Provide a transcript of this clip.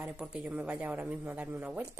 Porque yo me vaya ahora mismo a darme una vuelta.